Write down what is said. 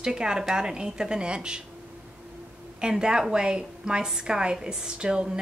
Stick out about 1/8 of an inch, and that way my skive is still